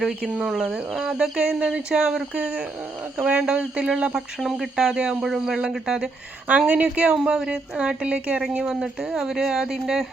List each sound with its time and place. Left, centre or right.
0.2 s speech: centre
4.4 s speech: centre
6.5 s speech: right; by 10.1 s centre